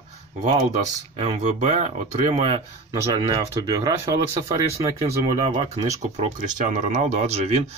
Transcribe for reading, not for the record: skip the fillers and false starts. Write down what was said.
Валдас МВБ отримує, на жаль, не автобіографію Алекса Фергюсона, як він замовляв, а книжку про Кріштіану Роналду, адже він